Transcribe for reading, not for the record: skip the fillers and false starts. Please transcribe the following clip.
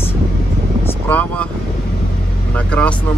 Справа на красном.